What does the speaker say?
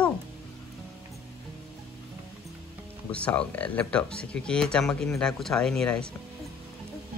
गुस्सा हो गया लैपटॉप से क्योंकि ये चमक ही नहीं रहा, कुछ आ ही नहीं रहा इसमें।